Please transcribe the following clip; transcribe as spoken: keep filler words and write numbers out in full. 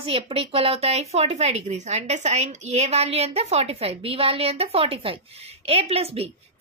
ఎప్పుడు ఈక్వల్ అవుతాయి? Forty five degrees. అంటే సైన్ ఏ వాల్యూ ఎంత? Forty five. B value ఎంత? Forty five. A plus B.